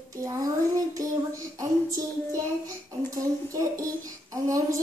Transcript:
Be a holy people and teachers and things to eat and.